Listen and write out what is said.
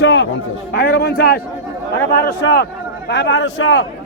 50, 50, 1200, 1200।